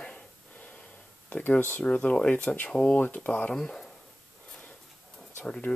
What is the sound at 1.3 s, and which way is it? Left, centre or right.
Speech, left.